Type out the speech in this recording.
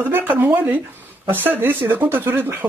التطبيق الموالي السادس، إذا كنت تريد.